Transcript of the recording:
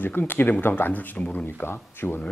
이제 끊기게 되면 그다음부터 안 줄지도 모르니까 지원을.